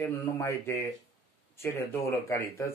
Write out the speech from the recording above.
Numai de cele două localități.